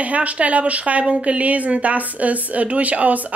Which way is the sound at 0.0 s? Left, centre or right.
Right.